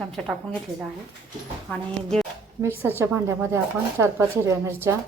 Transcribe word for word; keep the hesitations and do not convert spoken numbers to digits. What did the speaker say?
चमचा टाकून घेतलेला आहे. आणि दीड मिक्सरच्या भांड्यामध्ये आपण चार पाच हिरव्या मिरच्या.